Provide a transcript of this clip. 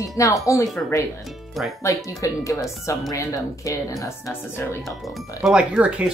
Now, only for Raelyn. Right. Like, you couldn't give us some random kid and us necessarily help them. But like, you're a case